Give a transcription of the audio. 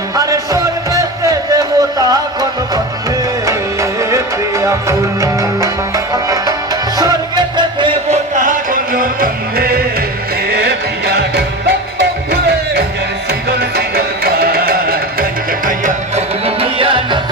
আরে স্বর্গেতে দেবতা কোন গন্ধে প্রিয়া ফুল, স্বর্গেতে দেবতা কোন গন্ধে প্রিয়া ফুল। সিদল সিদল। খাইয়া।